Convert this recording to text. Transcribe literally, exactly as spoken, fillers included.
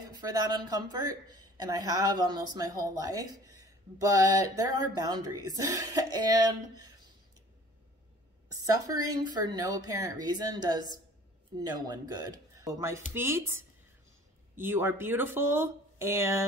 For that uncomfort, and I have almost my whole life, but there are boundaries and suffering for no apparent reason does no one good. My feet, you are beautiful, and